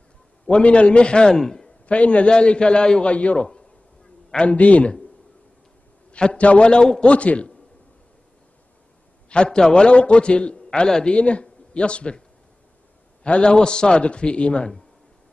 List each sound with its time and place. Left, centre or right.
0.5 s a man's voice: left
1.4 s a man's voice: centre
1.9 s a man's voice: left
4.5 s a man's voice: left
6.1 s a man's voice: left
9.3 s a man's voice: left
13.2 s a man's voice: left